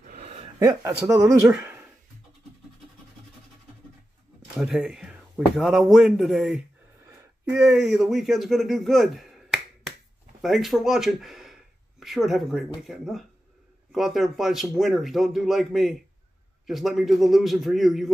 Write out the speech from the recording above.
Yeah, that's another loser. But hey, we got a win today. Yay, the weekend's going to do good. Thanks for watching. Be sure to have a great weekend, huh? Go out there and find some winners. Don't do like me. Just let me do the losing for you. You go.